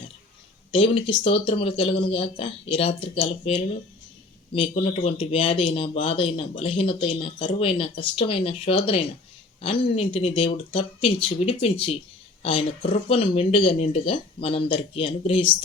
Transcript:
దేవునికి స్తోత్రములు కలుగును గాక. ఈ రాత్రికాల వేళలో మీకున్నటువంటి వ్యాధి అయినా, బాధ అయినా, బలహీనత అయినా, కరువైనా, కష్టమైన, శోధనైనా అన్నింటినీ దేవుడు తప్పించి విడిపించి ఆయన కృపను మెండుగా నిండుగా మనందరికీ అనుగ్రహిస్తూ.